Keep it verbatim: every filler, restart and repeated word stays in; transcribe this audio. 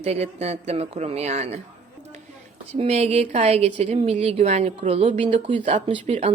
Devlet Denetleme Kurumu yani. Şimdi M G K'ya geçelim. Milli Güvenlik Kurulu bin dokuz yüz altmış bir.